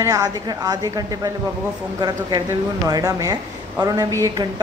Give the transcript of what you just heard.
मैंने आधे घंटे पहले पापा को फ़ोन करा तो कह रहे थे अभी वो नोएडा में है और उन्हें अभी 1 घंटा।